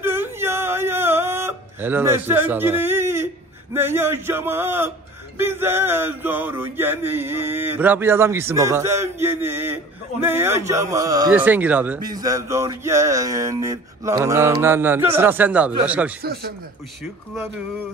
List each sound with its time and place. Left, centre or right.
0.0 s whimper: centre
3.7 s a man's voice: centre
16.2 s speech: right